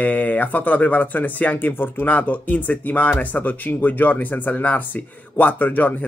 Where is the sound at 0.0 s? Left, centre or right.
Left.